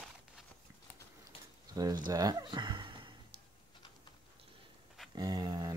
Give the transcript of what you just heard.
So there's that. And